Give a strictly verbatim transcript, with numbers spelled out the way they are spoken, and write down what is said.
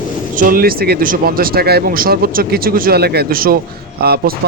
চল্লিশ থেকে দুশো পঞ্চাশ টাকা এবং সর্বোচ্চ কিছু কিছু এলাকায় দুশো পঁচপান্ন।